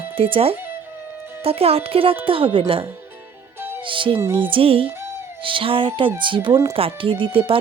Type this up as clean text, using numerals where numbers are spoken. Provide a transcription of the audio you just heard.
রাখতে চায় তাকে আটকে রাখতে হবে না, সে নিজেই সারাটা জীবন কাটিয়ে দিতে পারে।